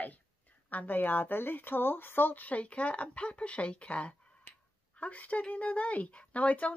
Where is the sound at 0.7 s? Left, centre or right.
Left.